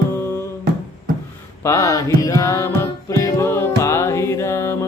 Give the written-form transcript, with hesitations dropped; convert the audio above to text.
పాహి రామ ప్రభో పాహి రామ.